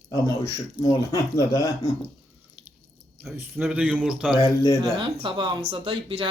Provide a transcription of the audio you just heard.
Ama üşütme olan da Ya üstüne bir de yumurta. Belli de. Hı, tabağımıza da birer.